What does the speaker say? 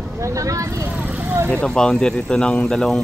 Ito boundary ito ng dalawang